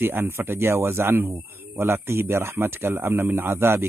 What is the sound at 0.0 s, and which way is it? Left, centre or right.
A man's voice, right.